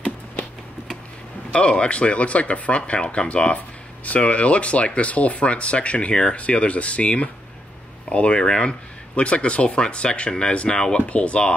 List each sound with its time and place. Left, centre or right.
1.5 s speech: left